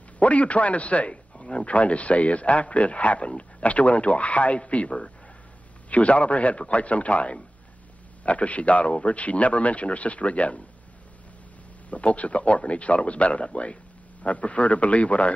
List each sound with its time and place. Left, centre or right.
0.2 s a man's voice: left
1.1 s a man's voice: left
11.9 s a man's voice: left